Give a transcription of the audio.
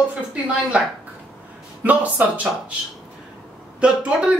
59 lakh. No surcharge. The total